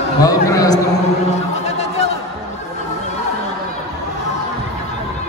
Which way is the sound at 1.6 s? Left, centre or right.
Left.